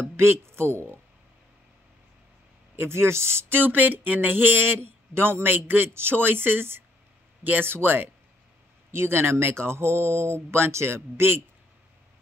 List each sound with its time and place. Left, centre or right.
0.1 s speech: right
2.7 s speech: right